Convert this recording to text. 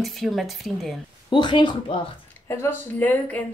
Interview met vriendin. Hoe ging groep 8? Het was leuk en